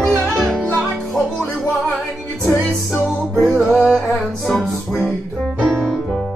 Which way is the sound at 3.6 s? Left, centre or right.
Centre.